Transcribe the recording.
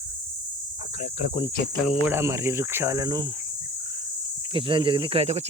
అక్కడక్కడ కొన్ని చెట్లను కూడా, మర్రి వృక్షాలను పెట్టడం జరిగింది. ఇక్కడైతే ఒక.